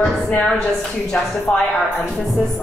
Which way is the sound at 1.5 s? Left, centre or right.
Left.